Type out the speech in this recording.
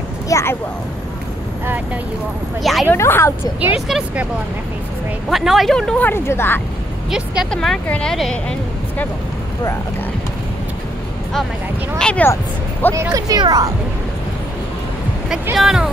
Yeah, I will. No, you won't. But Yeah, I don't know how to. You're just gonna scribble on their faces, right? What? No, I don't know how to do that. Just get the marker and edit and scribble. Bruh, okay. Oh my god, you know what? Ambulance. What could be wrong? McDonald's.